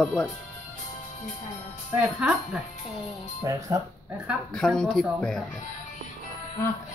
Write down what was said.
ว่า 8 ครับ 8 ครับ 8 ครับ ครั้งที่ 8 อ่ะ